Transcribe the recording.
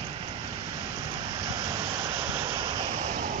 (no speech)